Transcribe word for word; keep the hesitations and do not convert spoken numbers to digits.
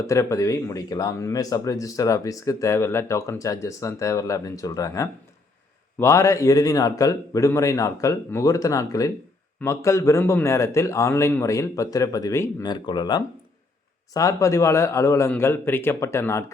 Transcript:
பத்திரப்பதிவை முடிக்கலாம். இனிமேல் sub register ஆஃபீஸ்க்கு தேவையில்லை, டோக்கன் சார்ஜஸ்லாம் தேவையில்லை அப்படின்னு சொல்கிறாங்க. வார இறுதி நாட்கள், விடுமுறை நாட்கள், முகூர்த்த நாட்களில் மக்கள் விரும்பும் நேரத்தில் ஆன்லைன் முறையில் பத்திரப்பதிவை மேற்கொள்ளலாம். சார்பதிவாளர் அலுவலகங்கள் பிரிக்கப்பட்ட நாட்கள்.